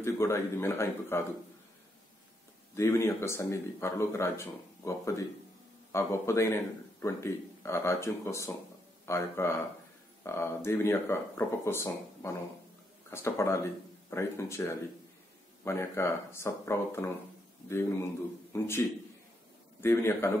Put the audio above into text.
కూడా ఇది మినహాయింపు కాదు. దేవుని యొక్క సన్నిధి, పరలోక రాజ్యం గొప్పది. ఆ గొప్పదైనటువంటి ఆ రాజ్యం కోసం, ఆ యొక్క దేవుని యొక్క కృప కోసం మనం కష్టపడాలి, ప్రయత్నం చేయాలి. మన యొక్క సత్ప్రవర్తన దేవుని ముందు ఉంచి దేవుని యొక్క